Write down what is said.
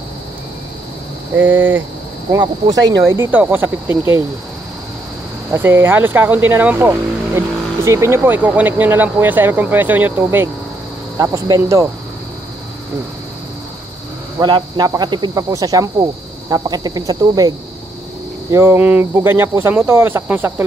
Eh, kung ako po sa inyo, eh dito ako sa 15K. Kasi halos kakaunti na naman po. Eh, isipin nyo po, i-connect nyo na lang po yan sa air compressor nyo tubig. Tapos bendo. Wala, napakatipid pa po sa shampoo. Napakatipid sa tubig. Yung buga niya po sa motor, saktong-sakto.